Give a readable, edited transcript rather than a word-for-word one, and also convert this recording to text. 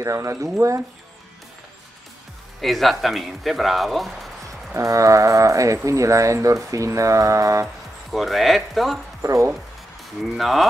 Era una 2. Esattamente, bravo. Quindi la Endorphin Corretto. Pro. No.